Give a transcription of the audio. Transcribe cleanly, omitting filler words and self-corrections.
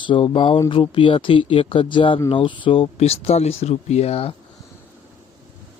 152 રૂપિયાથી 1945 રૂપિયા.